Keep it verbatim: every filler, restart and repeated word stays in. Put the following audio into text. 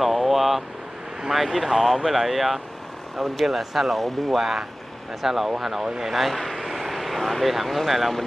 Lộ Mai Chí Thọ với lại ở bên kia là xa lộ Biên Hòa, là xa lộ Hà Nội ngày nay. À, đi thẳng hướng này là mình.